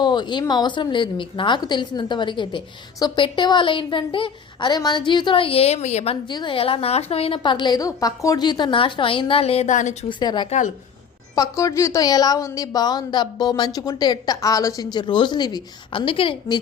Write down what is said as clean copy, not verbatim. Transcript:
ఏం అవసరం లేదు మీకు, నాకు తెలిసినంత వరకు అయితే. సో పెట్టే వాళ్ళు ఏంటంటే, అరే మన జీవితంలో మన జీవితం ఎలా నాశనం అయినా పర్లేదు, పక్కోడి జీవితం నాశనం అయిందా లేదా అని చూసే రకాలు. పక్కోడి జీవితం ఎలా ఉంది, బాగుందా, అబ్బో మంచుకుంటే ఎట్ట ఆలోచించే రోజులు ఇవి. అందుకనే మీ